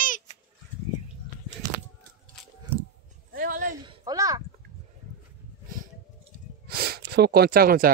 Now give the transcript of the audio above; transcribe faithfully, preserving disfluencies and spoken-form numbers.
ସବୁ କଞ୍ଚା କଞ୍ଚା।